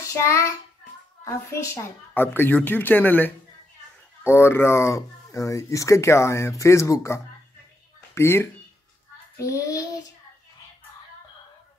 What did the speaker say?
Shah official. आपका YouTube channel है। और इसका क्या है फेसबुक का? पीर पीर।